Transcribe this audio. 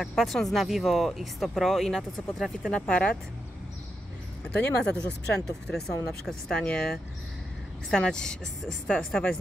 Tak patrząc na Vivo X100 Pro i na to, co potrafi ten aparat, to nie ma za dużo sprzętów, które są na przykład w stanie stawać z